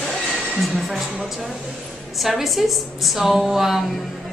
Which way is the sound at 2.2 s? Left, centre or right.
Centre.